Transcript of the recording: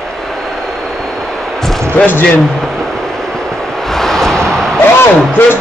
Christian. Oh, Chris.